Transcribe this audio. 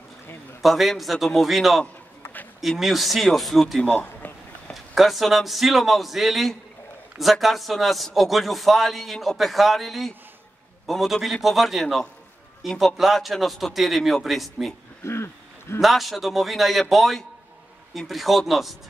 Pa vem za domovino in mi vsi jo slutimo. Kar so nam siloma vzeli, za kar so nas ogoljufali in opeharili, bomo dobili povrnjeno in poplačano s stoterimi obrestmi. Naša domovina je boj in prihodnost.